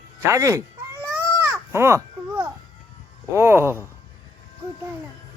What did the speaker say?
સાજી હું ઓહો.